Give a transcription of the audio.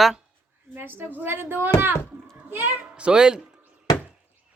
ম্যাচটা ঘুরাতে দেবো না। সোহেল।